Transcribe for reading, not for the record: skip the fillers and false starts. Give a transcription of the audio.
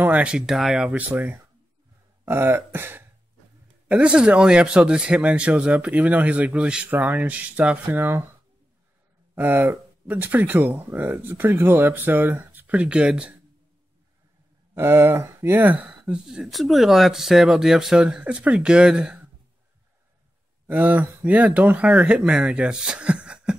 Don't actually die, obviously. And this is the only episode this hitman shows up, even though he's like really strong and stuff, you know. But it's pretty cool. It's a pretty cool episode. It's pretty good. Yeah, it's really all I have to say about the episode. It's pretty good. Yeah, don't hire a hitman, I guess.